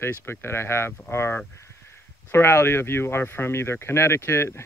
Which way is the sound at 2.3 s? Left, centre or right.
Left.